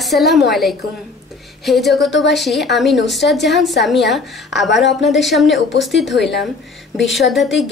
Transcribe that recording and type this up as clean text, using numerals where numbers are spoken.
আসসালামু আলাইকুম। হে জগতবাসী, আমি নুসরাত জাহান সামিয়া আবারও আপনাদের সামনে উপস্থিত হইলাম বিশ্ব আধ্যাত্মিক।